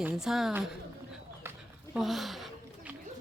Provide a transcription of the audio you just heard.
인사. 와.